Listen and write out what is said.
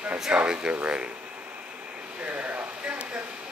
That's how they get ready.